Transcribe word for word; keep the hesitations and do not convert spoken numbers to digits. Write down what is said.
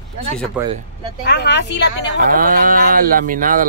Sí se puede. La tengo Ajá, sí, la tenemos. Ah, laminada.